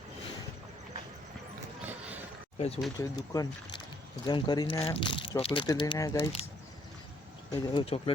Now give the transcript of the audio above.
Guys, હું છે દુકાન જેમ કરીને ચોકલેટ લઈને આવ્યા ગાઈસ. હવે ચોકલેટ.